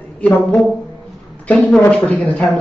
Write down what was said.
You know, well, thank you very much for taking the time.